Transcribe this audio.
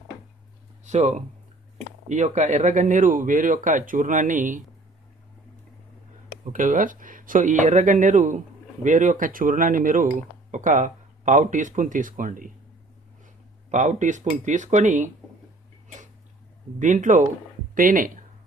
So ఈ యొక్క ఎర్రగన్నేరు వేరు యొక్క చూర్ణాన్ని, okay viewers, so ఈ ఎర్రగన్నేరు వేరు యొక్క చూర్ణాన్ని మీరు ఒక పావు టీ స్పూన్ తీసుకోండి. పావు టీ స్పూన్ తీసుకొని దీంట్లో తేనె.